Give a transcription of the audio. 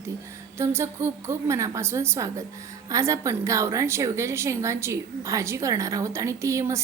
तुमचं खूप खूप मनापासून स्वागत. आज आपण गावरान शेवग्याच्या शेंगांची भाजी करणार आहोत आणि ती मस्त.